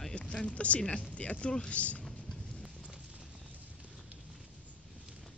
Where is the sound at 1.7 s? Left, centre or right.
Left.